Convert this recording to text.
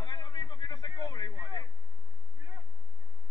Hagan lo mismo que no se cobra igual, ¿eh?